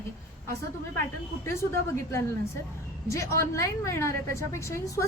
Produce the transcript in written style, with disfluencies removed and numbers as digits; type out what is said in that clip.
असं तुम्ही पॅटर्न कुठे सुद्धा बघितलेलं नसेल. जे ऑनलाईन मिळणार आहे त्याच्यापेक्षाही स्वस्त.